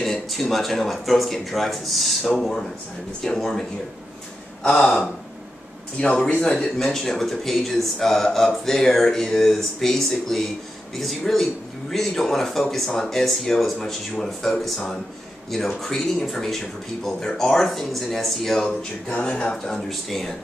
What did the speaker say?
It too much. I know my throat's getting dry because it's so warm outside. It's getting warm in here. You know, the reason I didn't mention it with the pages up there is basically because you really don't want to focus on SEO as much as you want to focus on, you know, creating information for people. There are things in SEO that you're gonna have to understand.